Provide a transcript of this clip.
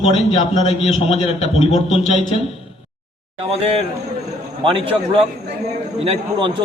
করেন যে আপনারা গিয়ে সমাজের একটা পরিবর্তন চাইছেন। আমাদের মানিকচক ব্লক ইনায়তপুর অঞ্চল।